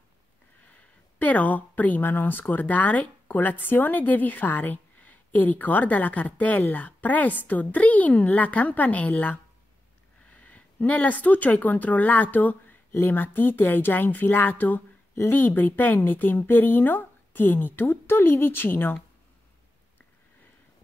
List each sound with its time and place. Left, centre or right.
0.7 s a woman's voice: left